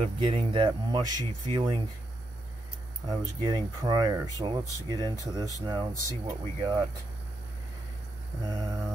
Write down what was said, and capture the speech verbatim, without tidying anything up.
Of getting that mushy feeling I was getting prior. So let's get into this now and see what we got. Uh,